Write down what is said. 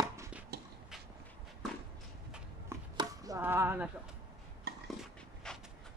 うわー、ナイス。